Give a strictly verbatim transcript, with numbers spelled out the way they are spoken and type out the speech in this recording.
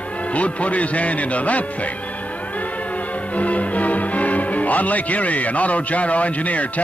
Who'd put his hand into that thing? On Lake Erie, an autogyro engineer